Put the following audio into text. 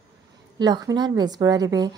Lakshminath বেজবৰুৱাদেৱে।